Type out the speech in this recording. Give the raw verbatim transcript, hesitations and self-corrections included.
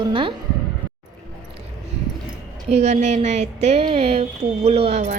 ఇక నేనైతే పువ్వులు అవన్నీ.